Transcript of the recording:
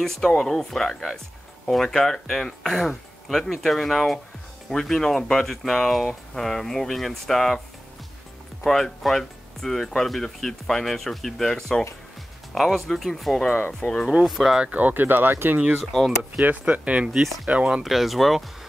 Install a roof rack, guys, on a car, and let me tell you now, we've been on a budget now, moving and stuff, quite a bit of hit, financial hit there. So I was looking for a roof rack, okay, that I can use on the Fiesta and this Elantra as well.